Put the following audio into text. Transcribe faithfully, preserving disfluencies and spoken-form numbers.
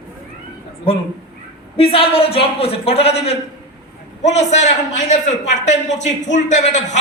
বলুন, বিশাল বড় জব করছেন, ক টাকা দিবেন? বললো, স্যার, এখন মাই life part time করছি, ফুল টাইম একটা।